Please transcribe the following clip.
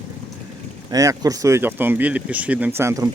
А як курсують автомобілі пішохідним центром.